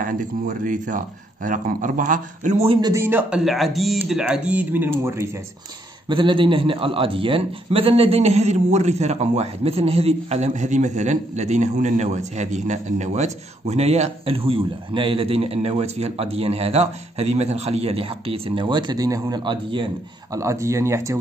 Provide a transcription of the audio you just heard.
عندك مورثة رقم 4. المهم لدينا العديد العديد من المورثات. مثلا لدينا هنا ال ADN، مثلا لدينا هذه المورثة رقم 1، مثلا هذه مثلا لدينا هنا النواة، هذه هنا النواة وهنايا الهيولة، هنايا لدينا النواة فيها ال ADN هذا، هذه مثلا خلية لحقية النواة. لدينا هنا ال ADN، ال ADN يحتوي.